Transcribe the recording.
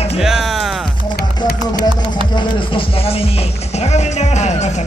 いやこの爆発のグライドも先ほどより少し長めに流してきました。